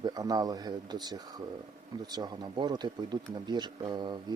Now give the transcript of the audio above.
Аналоги до цього набору, типу, йдуть набір.